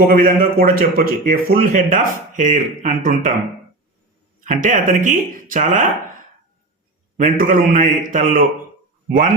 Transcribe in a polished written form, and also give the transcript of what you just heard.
ఒక విధంగా కూడా చెప్పొచ్చు, a full head of hair అంటుంటాం. అంటే అతనికి చాలా వెంట్రుకలు ఉన్నాయి తలలో. వన్.